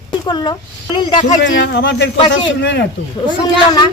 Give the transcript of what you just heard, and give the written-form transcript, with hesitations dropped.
কি করলো? দলিল দেখাইছি। আমাদের কথা শুনে না তো। শুনলো না।